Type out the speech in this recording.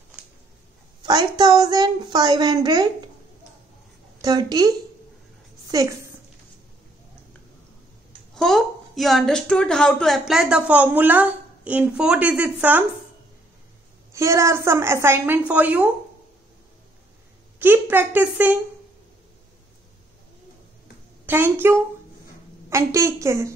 5536. Hope you understood how to apply the formula in 4-digit sums. Here are some assignment for you. Keep practicing. Thank you and take care.